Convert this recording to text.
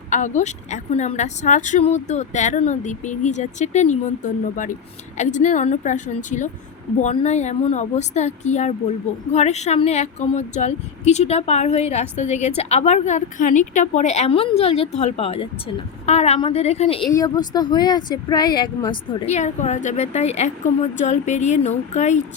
August. এখন আমরা সাত সমুদ্র 13 নদী পেরিয়ে যাচ্ছি একটা নিমন্ত্রণ বাড়ি। একজনের অন্নপ্রাশন ছিল। বন্যায় এমন অবস্থা কি আর বলবো। ঘরের সামনে এক কোমর জল, কিছুটা পার হয়ে রাস্তা জেগেছে, আবার আর খানিকটা পরে এমন জল যে থল পাওয়া যাচ্ছে না। আর আমাদের এখানে এই অবস্থা হয়ে আছে প্রায় এক মাস ধরে। কি আর করা যাবে, তাই এক কোমর জল পেরিয়ে নৌকায়।